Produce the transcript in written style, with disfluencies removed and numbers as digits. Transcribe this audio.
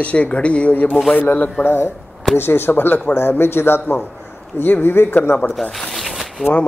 जैसे घड़ी और ये मोबाइल अलग पड़ा है, वैसे सब अलग पड़ा है। मैं चिदात्मा हूँ, ये विवेक करना पड़ता है। वहाँ।